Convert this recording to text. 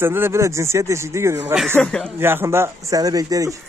Sende de biraz cinsiyet eşitliği görüyorum kardeşim. Yakında seni beklerik.